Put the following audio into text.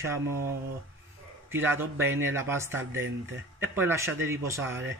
Diciamo, tirato bene la pasta al dente e poi lasciate riposare.